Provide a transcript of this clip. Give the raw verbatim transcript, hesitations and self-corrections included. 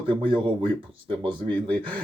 Ми його випустимо з війни.